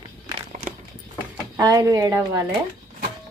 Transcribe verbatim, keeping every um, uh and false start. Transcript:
Oil వేడవ్వాలి.